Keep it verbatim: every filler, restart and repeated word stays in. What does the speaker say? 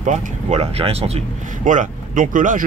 Park, voilà, j'ai rien senti. Voilà, donc là, je